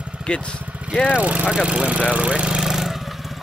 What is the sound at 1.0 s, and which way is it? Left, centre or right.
Lawn mower, right.